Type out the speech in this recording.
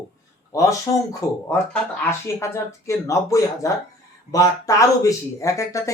অসংখ্য, অর্থাৎ 80,000 থেকে 90,000 বা তারও বেশি, এক একটাতে।